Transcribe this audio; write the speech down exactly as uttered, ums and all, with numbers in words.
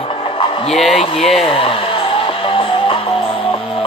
Yeah, yeah.